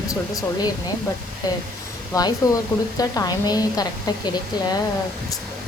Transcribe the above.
சொல்லிட்டு சொல்லியிருந்தேன். But voice over கொடுத்த டைமே கரெக்டாக கிடைக்கல.